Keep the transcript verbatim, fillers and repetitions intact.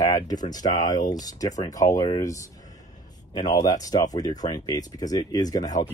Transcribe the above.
Add different styles, different colors, and all that stuff with your crankbaits, because it is gonna help you.